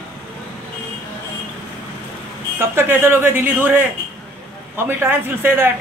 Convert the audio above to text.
कब तक कहते रहोगे दिल्ली दूर है? How many times you'll say that?